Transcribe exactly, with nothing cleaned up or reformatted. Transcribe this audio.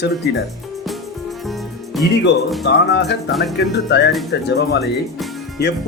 செலுத்தினர். இனிகோ தானாக தனக்கென்று தயாரித்த ஜெபமாலையை எப்போ.